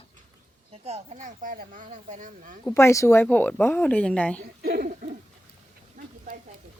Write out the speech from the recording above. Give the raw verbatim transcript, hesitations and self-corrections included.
แต่ก็เขานั่งไปแล้วมานั่งไปน้ำนะ กูไปสวยโพดบ่หรือจังใด มันสิไปใส่